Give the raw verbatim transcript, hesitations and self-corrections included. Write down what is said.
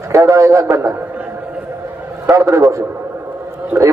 কেউ দাঁড়িয়ে থাকবেন না, তাড়াতাড়ি বসেন।